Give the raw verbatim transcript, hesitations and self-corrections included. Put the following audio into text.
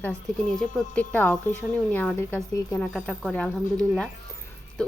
কাছ থেকে নিয়েছে। প্রত্যেকটা অকেশনে উনি আমাদের কাছ থেকে কেনাকাটা করে, আলহামদুলিল্লাহ। তো।